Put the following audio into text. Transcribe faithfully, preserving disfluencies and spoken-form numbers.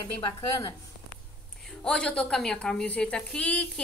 É bem bacana. Hoje eu tô com a minha camiseta aqui, que